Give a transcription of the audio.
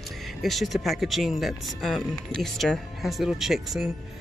It's just the packaging that's Easter. Has little chicks and